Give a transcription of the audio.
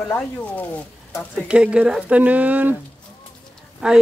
Okay, good afternoon.